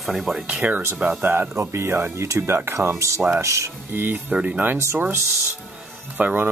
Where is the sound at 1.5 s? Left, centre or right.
Right.